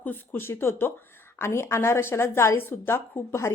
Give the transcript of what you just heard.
खुसखुशीत होतो आणि अनारशाला जाळीसुद्धा खूप भारी.